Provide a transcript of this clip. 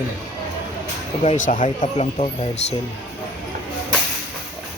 Ito guys, sa high top lang to dahil sale.